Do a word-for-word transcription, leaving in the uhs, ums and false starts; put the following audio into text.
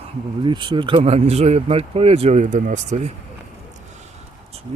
Bo byli przekonani, że jednak pojedzie o jedenastej. Czyli